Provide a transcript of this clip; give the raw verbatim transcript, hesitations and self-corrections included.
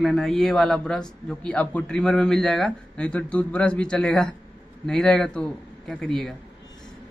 लेना है ये वाला ब्रश, जो कि आपको ट्रिमर में मिल जाएगा, नहीं तो टूथब्रश भी चलेगा, नहीं रहेगा तो क्या करिएगा।